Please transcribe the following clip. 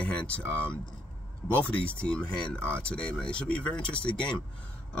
Hand, both of these team hand today, man. It should be a very interesting game.